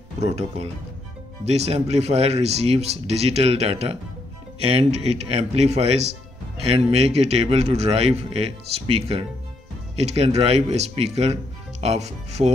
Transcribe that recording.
protocol. This amplifier receives digital data and it amplifies and make it able to drive a speaker. It can drive a speaker of 4.